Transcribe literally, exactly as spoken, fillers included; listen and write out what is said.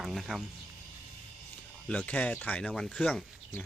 นะครับ เหลือแค่ถ่ายน้ำมันเครื่องนะ